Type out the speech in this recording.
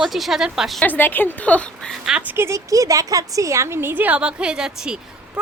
25,500। দেখেন তো আজকে যে কি দেখাচ্ছি, আমি নিজে অবাক হয়ে যাচ্ছি।